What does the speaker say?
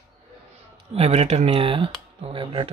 Vibrator नहीं आया तो वाइब्रेटर।